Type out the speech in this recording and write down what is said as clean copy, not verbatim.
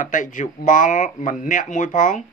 តិយោបល់ម្នាក់មួយផង។